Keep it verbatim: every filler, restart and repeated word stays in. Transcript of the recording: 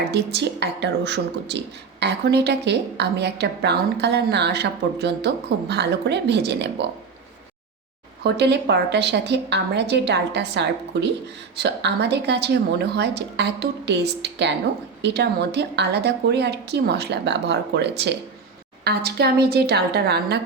আর দিচ্ছি একটা রসুন কুচি। এখন এটাকে আমি একটা ব্রাউন কালার না আসা পর্যন্ত খুব ভালো করে ভেজে নেব। হোটেলে পরোটার সাথে আমরা যে ডালটা সার্ভ করি, সো আমাদের কাছে মনে হয় যে এত টেস্ট কেন, এটার মধ্যে আলাদা করে আর কি মশলা ব্যবহার করেছে। আজকে আমি যে ডালটা রান্না